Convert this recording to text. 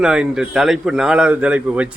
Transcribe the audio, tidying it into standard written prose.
நான் இன்று தலைப்பு 4வது தலைப்பு வச்சு.